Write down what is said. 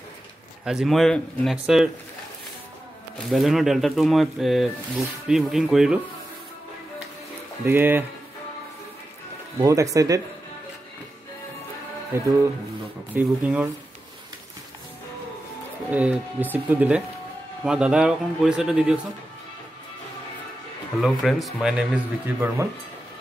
আজি মই নেক্সাৰ বেলেনো ডেল্টাটো মই প্ৰি বুকিং কৰিলোঁ। গতিকে বহুত এক্সাইটেড। এইটো প্ৰি বুকিঙৰ ৰিচিপ্টটো দিলে। আমাৰ দাদাৰ অকণমান পৰিচয়টো দি দিয়কচোন। Hello friends, my name is Vicky Barman.